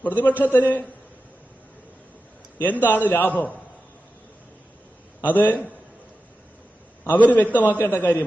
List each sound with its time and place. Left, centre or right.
0.0 s a man's voice: left
2.6 s a man's voice: left
5.2 s a man's voice: left
7.0 s a man's voice: left